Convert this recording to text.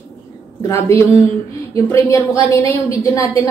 Grabe yung premiere mo kanina, yung video natin.